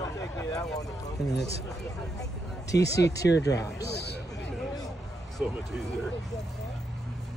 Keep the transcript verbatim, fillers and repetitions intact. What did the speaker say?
And then it's T C Teardrops. So much easier.